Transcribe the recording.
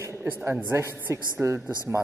Ist ein Sechzigstel des Mannes.